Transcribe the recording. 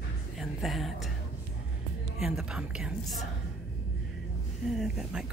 And that, and the pumpkins. That might